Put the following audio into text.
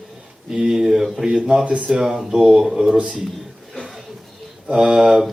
І приєднатися до Росії.